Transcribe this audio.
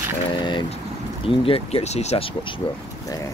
And you can get to see Sasquatch as well.